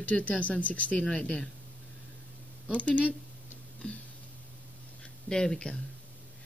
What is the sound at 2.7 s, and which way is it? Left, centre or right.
Speech, left.